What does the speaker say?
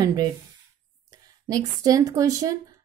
Next 10th question.